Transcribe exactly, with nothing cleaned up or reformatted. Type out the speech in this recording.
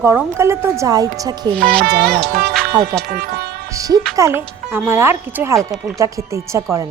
গরমকালে তো যা ইচ্ছা খেয়ে নেওয়া যায় রাতে হালকা ফুলকা। শীতকালে আমার আর কিছু হালকা ফুলকা খেতে ইচ্ছা করে না।